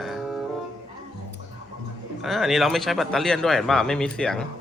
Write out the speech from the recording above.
อันนี้เราไม่ใช้แบตเตอรี่ด้วยเห็นป่ะไม่มีเสียง